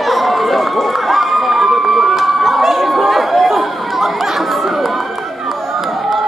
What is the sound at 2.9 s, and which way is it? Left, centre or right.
Chatter, centre.